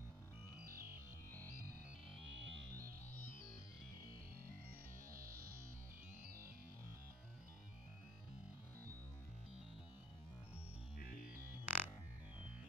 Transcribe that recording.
(no speech)